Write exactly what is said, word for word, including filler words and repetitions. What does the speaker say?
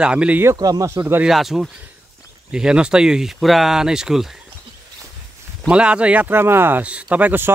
हामीले यो क्रममा सुट गरिरहेछौँ। हेर्नुहोस् त यो पुरानो स्कुल। मलाई आज यात्रामा तपाईँको।